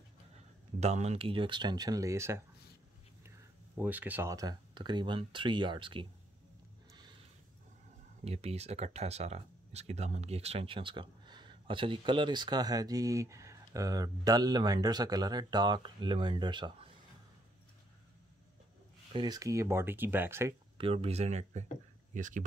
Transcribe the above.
दामन की जो एक्सटेंशन लेस है वो इसके साथ है, तकरीबन 3 यार्ड्स की। ये पीस इकट्ठा है सारा इसकी दामन की एक्सटेंशंस का। अच्छा जी, कलर इसका है जी डल लेवेंडर सा कलर है, डार्क लेवेंडर सा। फिर इसकी ये बॉडी की back side pure Breezer net पे ये इसकी।